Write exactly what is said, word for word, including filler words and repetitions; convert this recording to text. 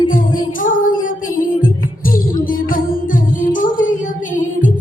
ಬಂದರೆ ಹಾಯಬೇಡಿ, ಹಿಂದೆ ಬಂದರೆ ಮುಗಿಯಬೇಡಿ.